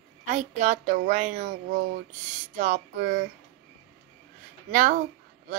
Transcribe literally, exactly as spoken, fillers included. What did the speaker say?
I got the Rhino Road Stopper. Now